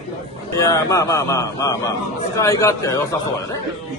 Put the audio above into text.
いや、まあまあまあまあまあ、使い勝手は良さそうやね。